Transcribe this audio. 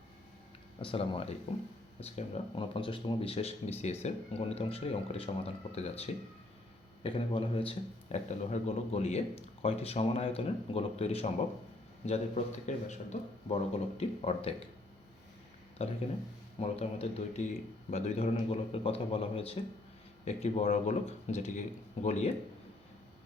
আসসালামু আলাইকুম। আজকে আমরা 49তম বিশেষ বিসিএস এর গণিত অংশের এই অঙ্কটি সমাধান করতে যাচ্ছি। এখানে বলা হয়েছে একটা লোহার গোলক গলিয়ে কয়টি সমান আয়তনের গোলক তৈরি সম্ভব, যাদের প্রত্যেকের ব্যাসার্ধ বড় গোলকটি অর্ধেক। তাহলে এখানে মূলত আমাদের দুইটি বা দুই ধরনের গোলকের কথা বলা হয়েছে। একটি বড় গোলক যেটিকে গলিয়ে